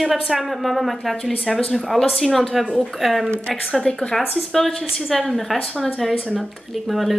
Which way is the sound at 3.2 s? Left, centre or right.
Left.